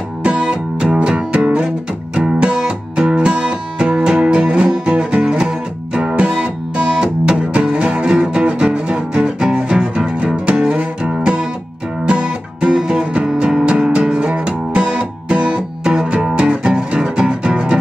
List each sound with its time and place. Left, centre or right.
0.2 s music: centre